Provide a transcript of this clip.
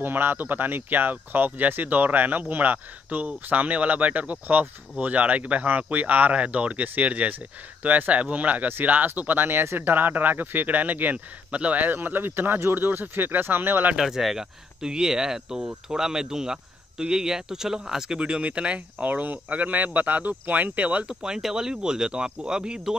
बुमराह तो पता नहीं क्या खौफ, जैसे दौड़ रहा है ना बुमराह तो सामने वाला बैटर को खौफ हो जा रहा है कि भाई हाँ कोई आ रहा है दौड़ के शेर जैसे, तो ऐसा है बुमराह का। सिराज तो पता नहीं ऐसे डरा डरा के फेंक रहा है ना गेंद, मतलब इतना जोर जोर से फेंक रहा है सामने वाला डर जाएगा। तो ये है, तो थोड़ा मैं दूंगा, तो यही है। तो चलो आज के वीडियो में इतना है। और अगर मैं बता दूं पॉइंट टेबल, तो पॉइंट टेबल भी बोल देता हूँ आपको। अभी 2